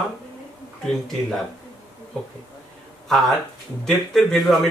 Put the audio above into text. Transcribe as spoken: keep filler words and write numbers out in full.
Twenty lakh. ওকে, আর ডেপথের value আমি।